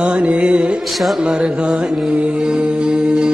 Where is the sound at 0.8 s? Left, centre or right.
Centre.